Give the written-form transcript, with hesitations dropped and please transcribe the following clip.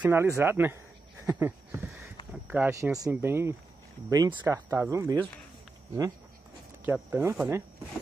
Finalizado, né? Uma caixinha assim bem, bem descartável mesmo, né? Aqui a tampa, né?